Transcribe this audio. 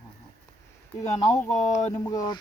ಈಗ ನಾವು ನಿಮ್ಗೆ.